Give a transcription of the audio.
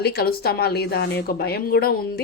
కలుస్తామా లేదా అనే ఒక భయం కూడా ఉంది.